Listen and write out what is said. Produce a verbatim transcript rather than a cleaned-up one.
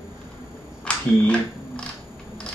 P.